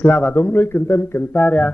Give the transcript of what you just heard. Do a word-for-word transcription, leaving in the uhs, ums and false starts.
Slava Domnului, cântăm cântarea.